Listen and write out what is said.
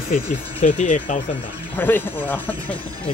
It is 38,000 baht. Really? Wow.